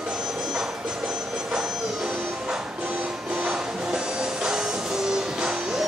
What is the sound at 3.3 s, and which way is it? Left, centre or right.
Music, right.